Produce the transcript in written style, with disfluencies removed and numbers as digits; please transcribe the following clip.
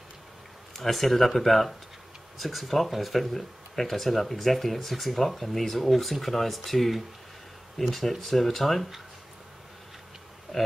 I set it up about 6 o'clock. In fact, I set it up exactly at 6 o'clock, and these are all synchronized to the internet server time.